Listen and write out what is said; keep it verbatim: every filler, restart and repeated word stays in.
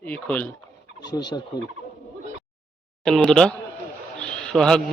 ই খোল। সরিষার খোল। বন্ধুরা, সোহাগ।